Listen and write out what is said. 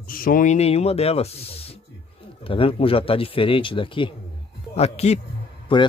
Som em nenhuma delas. Tá vendo como já tá diferente daqui? Aqui, por